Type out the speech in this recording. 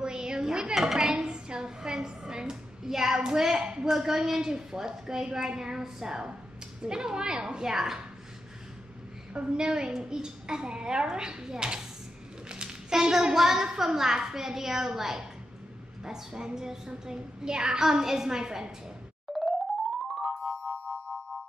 We've been friends till friends. Yeah, we're going into fourth grade right now, so it's been a while. Yeah. Of knowing each other. Yes. So and the one from last video, like best friends or something. Yeah. Is my friend too.